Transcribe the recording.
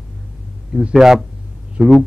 इनसे आप सुलूक।